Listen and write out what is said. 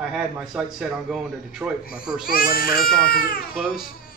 I had my sights set on going to Detroit for my first soul running marathon because it was close.